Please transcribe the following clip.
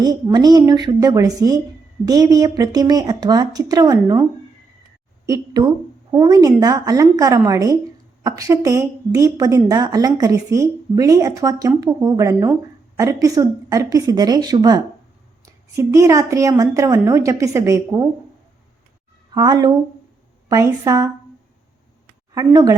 ಮನೆಯನ್ನು ಶುದ್ಧಗೊಳಿಸಿ ದೇವಿಯ ಪ್ರತಿಮೆ ಅಥವಾ ಚಿತ್ರವನ್ನು ಇಟ್ಟು ಹೂವಿನಿಂದ ಅಲಂಕಾರ ಮಾಡಿ ಅಕ್ಷತೆ ದೀಪದಿಂದ ಅಲಂಕರಿಸಿ ಬಿಳಿ ಅಥವಾ ಕೆಂಪು ಹೂಗಳನ್ನು ಅರ್ಪಿಸಿದರೆ ಶುಭ. ಸಿದ್ಧಿರಾತ್ರಿಯ ಮಂತ್ರವನ್ನು ಜಪಿಸಬೇಕು. ಹಾಲು, ಪಾಯಸ, ಹಣ್ಣುಗಳ.